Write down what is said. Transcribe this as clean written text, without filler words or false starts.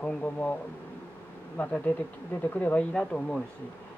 今後もまた出てくればいいなと思うし。